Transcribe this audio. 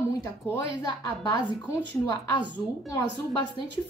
Muita coisa, a base continua azul, um azul bastante